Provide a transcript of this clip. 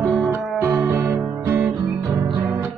(no speech)